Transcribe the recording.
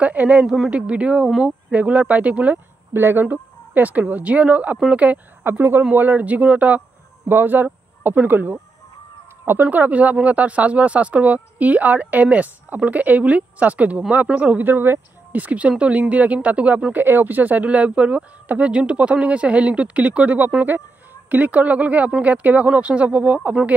এনে informative ভিডিঅ'সমূহ regular পাই থাকিবলৈ বেল আইকনটো প্ৰেছ কৰিব। যিয়ে নহওক, আপোনালোকে আপোনালোকৰ মোবাইলৰ যিকোনো এটা ব্ৰাউজাৰ অ'পেন কৰিব। অ'পেন কৰাৰ পিছত আপোনালোকে তাৰ চাৰ্চ বাৰত চাৰ্চ কৰিব ERMS। আপোনালোকে এই বুলি চাৰ্চ কৰি দিব। মই আপোনালোকৰ সুবিধাৰ বাবে ডিছক্ৰিপশ্যনটো লিংক দি ৰাখিম, তাতো গৈ আপোনালোকে এই অফিচিয়েল ছাইটলৈ আহিব পাৰিব। তাৰপিছত যোনটো প্ৰথম লিংক আছে, সেই লিংকটোত ক্লিক কৰি দিব। আপোনালোকে ক্লিক কৰাৰ লগে লগে আপোনালোকে ইয়াত কেইবাখনো অপশ্যন পাব। আপোনালোকে।